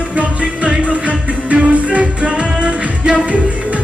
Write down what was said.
พร้อมใช่ไหมมาพักกันดูสักครั้งอยากให้มัน